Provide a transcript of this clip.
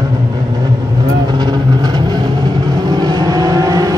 (no speech)